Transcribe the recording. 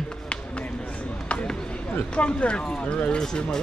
Come 30. All right, you see, man.